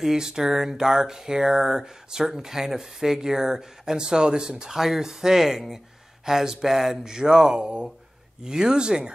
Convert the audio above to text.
Eastern, dark hair, certain kind of figure. And so this entire thing has been Joe using